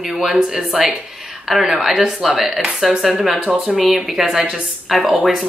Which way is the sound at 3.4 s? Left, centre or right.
Right.